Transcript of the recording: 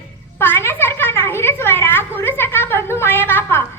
पाण्यासारखा नाही रे सोयरा, गुरु सखा बंधू माया बापा.